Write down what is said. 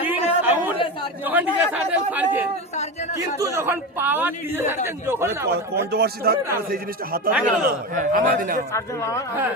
Sound যখন DJ surgeon surgeon, কিন্তু যখন পাওয়ার ডিজে সার্জেন যখন কন্ট্রোভার্সি থাক, সেই জিনিসটা হাতাহাতি না হয়। হ্যাঁ।